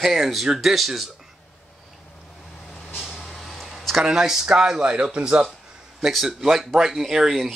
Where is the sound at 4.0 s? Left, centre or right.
Centre.